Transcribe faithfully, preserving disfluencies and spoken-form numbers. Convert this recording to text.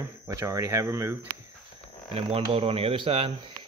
Which I already have removed. And then one bolt on the other side.